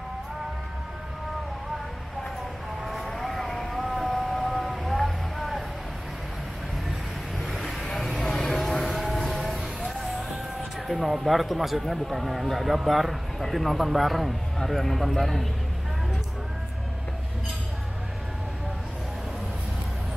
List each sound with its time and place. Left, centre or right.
2.9 s vehicle: centre
7.4 s vehicle: centre
8.5 s music: centre
10.9 s speech: centre